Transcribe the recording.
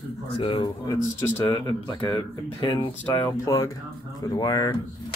So it's just a pin style plug for the wire.